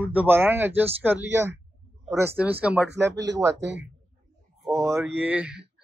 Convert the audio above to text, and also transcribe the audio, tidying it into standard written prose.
दोबारा एडजस्ट कर लिया और रास्ते में इसका मड फ्लैप भी लगवाते हैं। और ये।